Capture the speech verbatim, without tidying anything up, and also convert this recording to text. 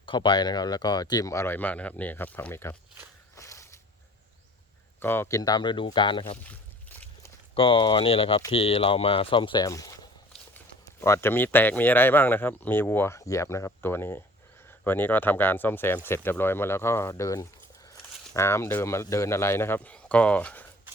เข้าไปนะครับ แล้วก็จิ้มอร่อยมากนะครับนี่ครับผักเมกครับ ก็กินตามฤดูกาลนะครับ ก็นี่แหละครับที่เรามาซ่อมแซม อาจจะมีแตกมีอะไรบ้างนะครับ มีวัวเหยียบนะครับ ตัวนี้ วันนี้ก็ทำการซ่อมแซมเสร็จเรียบร้อยมาแล้วก็เดิน น้ำเดินมาเดินอะไรนะครับ ก็